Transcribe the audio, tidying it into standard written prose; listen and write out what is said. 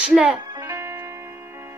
لا.